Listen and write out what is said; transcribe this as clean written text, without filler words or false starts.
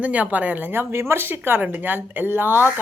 ഞാൻ പറയാറില്ല. ഞാൻ വിമർശിക്കാറുണ്ട്. ഞാൻ എല്ലാ